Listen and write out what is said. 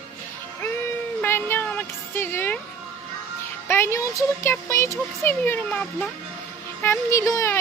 Ben ne almak isterim? Ben yolculuk yapmayı çok seviyorum abla. Hem Niloya.